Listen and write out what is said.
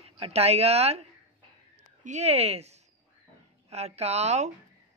R tiger? Yes. R cow?